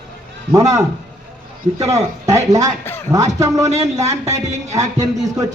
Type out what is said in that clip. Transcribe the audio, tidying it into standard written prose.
మన ఇక్కడ రాష్ట్రంలోనే land titling act అని తీసుకొచ్చి.